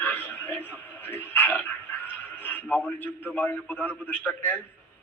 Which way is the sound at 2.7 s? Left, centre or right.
Left.